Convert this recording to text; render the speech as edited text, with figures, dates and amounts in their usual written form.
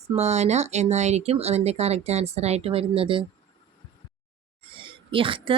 ഉസ്മാന എന്നായിരിക്കും അതിന്റെ കറക്റ്റ് ആൻസറായിട്ട് വരുന്നത്.